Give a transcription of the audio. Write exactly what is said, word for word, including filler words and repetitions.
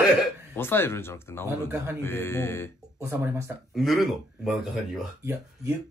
抑えるんじゃなくて治るんだ。マヌカハニーでもう収まりました。塗るの、マヌカハニーは。いや、ゆっ